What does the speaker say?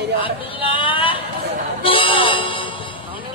Abdullah.